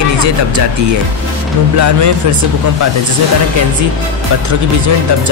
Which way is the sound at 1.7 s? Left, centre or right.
Right.